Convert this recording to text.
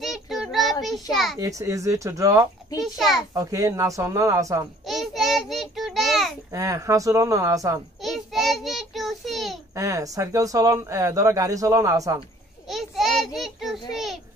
Easy to draw pictures. It's easy to draw pictures. Okay, nason nan asan? It's easy to dance. Hañsuron nan asan? It's easy to sing. Cycle solon, dóro gari solon asan? It's easy to swim.